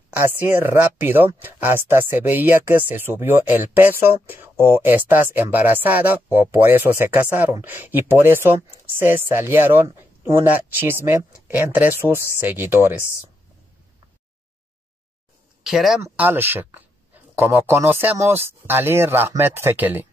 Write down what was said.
Así rápido, hasta se veía que se subió el peso, o estás embarazada, o por eso se casaron, y por eso se salieron una chisme entre sus seguidores. Kerem Alışık, como conocemos Ali Rahmet Fekeli.